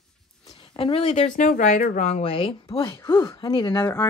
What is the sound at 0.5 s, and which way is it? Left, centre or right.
Speech, centre.